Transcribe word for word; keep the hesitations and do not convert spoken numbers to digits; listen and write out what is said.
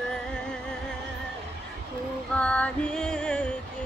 Туған.